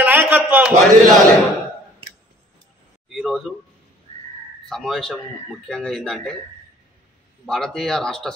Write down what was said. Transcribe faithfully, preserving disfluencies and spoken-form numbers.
నాయకత్వం. ఈరోజు సమావేశం ముఖ్యంగా ఏంటంటే భారతీయ రాష్ట్ర.